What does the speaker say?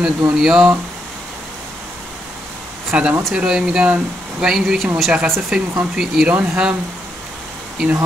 دنیا خدمات ارائه می‌دن و اینجوری که مشخصه فکر می‌کنم توی ایران هم این‌ها.